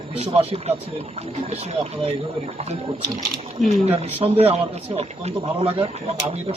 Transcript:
বিশ্ববাসীর কাছে, বিদেশে আপনারা এইভাবে রিপ্রেজেন্ট করছেন, এটা নিঃসন্দেহে আমার কাছে অত্যন্ত ভালো লাগার এবং আমি এটা।